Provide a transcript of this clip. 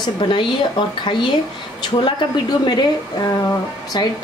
से बनाइए और खाइए। छोला का वीडियो मेरे साइट।